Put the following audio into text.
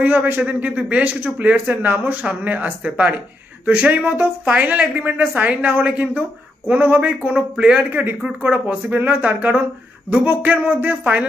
হবে, সেদিন কিন্তু বেশ কিছু প্লেয়ার্সের নামও সামনে আসতে পারে। তো সেই মতো ফাইনাল এগ্রিমেন্টটা সাইন না হলে কিন্তু কোনোভাবেই কোনো প্লেয়ারকে রিক্রুট করা পসিবল নয়। তার কারণ দুপক্ষের মধ্যে ফাইনাল